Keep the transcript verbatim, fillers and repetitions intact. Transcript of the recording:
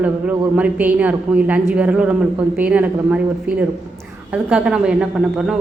ஒரு மாதிரி பெயினாக இருக்கும். இல்லை அஞ்சு விரலும் நம்மளுக்கு வந்து பெயினாக இருக்கிற மாதிரி ஒரு ஃபீல் இருக்கும். அதுக்காக நம்ம என்ன பண்ண போகிறோம்னா.